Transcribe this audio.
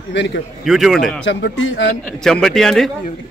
ഇവനിക്ക്. YouTube ഉണ്ട്. Chempatti and. Chempatti and.